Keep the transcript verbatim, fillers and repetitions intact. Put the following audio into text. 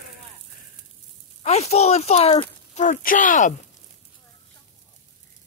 I fully fired for a job.